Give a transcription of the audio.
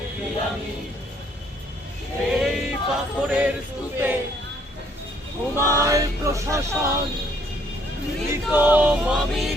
এই পাথরের স্তূপে ঘুমায় প্রশাসন, মৃত মমির।